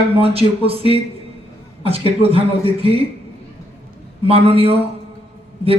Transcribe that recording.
মঞ্চে উপস্থিত আজকের প্রধান অতিথি মাননীয়।